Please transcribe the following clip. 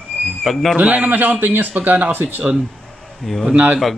Pag normal. Doon lang naman siya continuous pagka naka-switch on. Yun. Pag